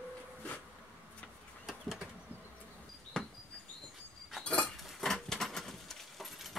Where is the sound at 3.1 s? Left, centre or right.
Centre.